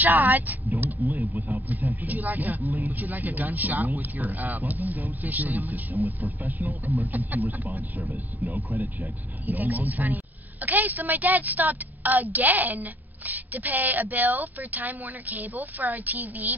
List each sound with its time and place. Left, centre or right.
0.0 s a woman's voice: right
9.5 s a woman's voice: right